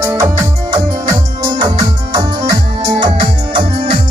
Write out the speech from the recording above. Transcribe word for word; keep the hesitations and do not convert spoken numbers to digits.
(no speech)